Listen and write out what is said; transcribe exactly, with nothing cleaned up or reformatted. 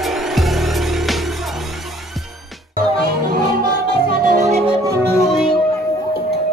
Não, hein? Não, irmã, baixada não levanta a mão, hein?